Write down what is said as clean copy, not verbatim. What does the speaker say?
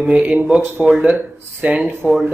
Inbox folder, send folder.